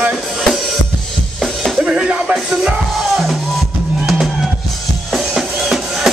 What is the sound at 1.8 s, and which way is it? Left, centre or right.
Music, right.